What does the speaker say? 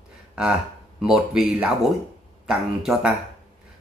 À, một vị lão bối tặng cho ta.